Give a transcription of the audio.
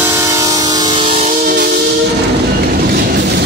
(no speech)